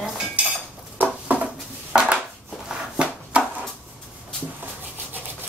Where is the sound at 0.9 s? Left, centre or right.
Right.